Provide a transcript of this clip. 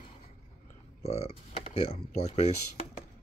But yeah, black base.